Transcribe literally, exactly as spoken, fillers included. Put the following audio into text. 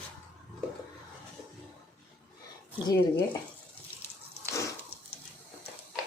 ಜೀರಿಗೆ.